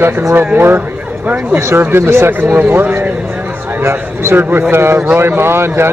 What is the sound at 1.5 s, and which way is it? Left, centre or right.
Speech, right.